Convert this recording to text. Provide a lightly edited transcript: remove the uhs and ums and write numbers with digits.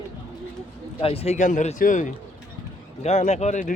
তাই সেই গান ধরেছে, ওই গান একেবারে।